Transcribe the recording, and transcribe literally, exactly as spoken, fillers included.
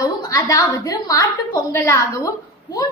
அதாவது மாட்டு பொங்கலாகவும்.